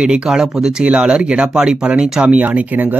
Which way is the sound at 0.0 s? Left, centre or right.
Centre.